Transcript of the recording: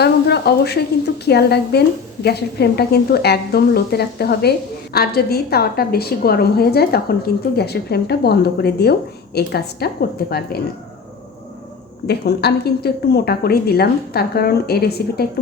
বন্ধুরা, অবশ্যই কিন্তু খেয়াল রাখবেন গ্যাসের ফ্লেমটা কিন্তু একদম লোতে রাখতে হবে। আর যদি তাওয়াটা বেশি গরম হয়ে যায় তখন কিন্তু গ্যাসের ফ্লেমটা বন্ধ করে দিয়েও এই কাজটা করতে পারবেন। দেখুন, আমি কিন্তু একটু মোটা করেই দিলাম, তার কারণ এই রেসিপিটা একটু